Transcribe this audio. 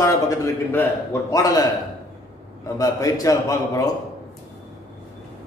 பக்கத்தில் இருக்கின்ற ஒரு பாடலை நம்ம பயிற்சியாக பார்க்க போகிறோம்.